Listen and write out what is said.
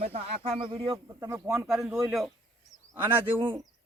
તો આખામાં વિડીયો તમે ફોન કરીને જોઈ લો, આના જેવું.